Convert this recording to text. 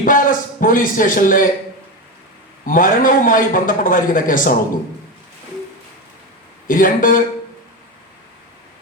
Palace police സ്റ്റേഷനിലെ മരണവുമായി ബന്ധപ്പെട്ടതായിരിക്കുന്ന കേസാണ് ഒന്ന്. രണ്ട്,